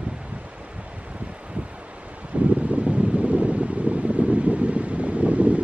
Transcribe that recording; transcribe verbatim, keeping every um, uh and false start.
(no speech)